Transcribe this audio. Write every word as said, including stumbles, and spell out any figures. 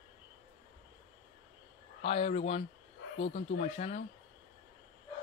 Hi everyone, welcome to my channel.